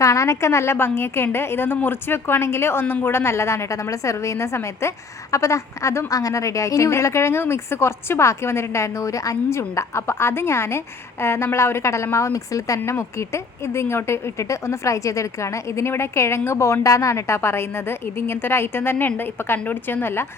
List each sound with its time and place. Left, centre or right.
0.0 s a woman's voice: left
6.1 s a woman's voice: left